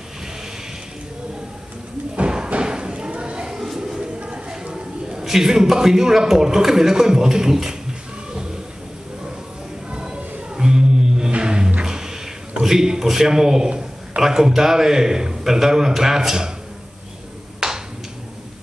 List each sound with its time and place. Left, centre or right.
2.1 s thump: right
2.6 s clip-clop: right
3.6 s a sound: centre
5.2 s a man's voice: centre
9.8 s music: right
12.6 s a man's voice: centre
13.7 s a sound: right
14.2 s a man's voice: centre
17.6 s a sound: centre